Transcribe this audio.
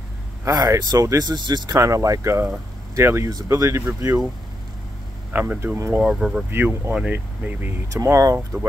All right, so this is just kind of like a daily usability review. I'm gonna do more of a review on it maybe tomorrow if the